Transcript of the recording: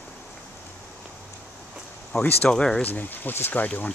Oh, he's still there, isn't he? What's this guy doing?